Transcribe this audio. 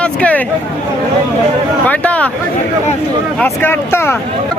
আজকে কয়টা? আজকে 8টা।